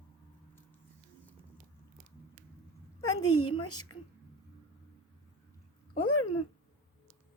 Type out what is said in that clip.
Ben de yiyeyim aşkım. Olur mu?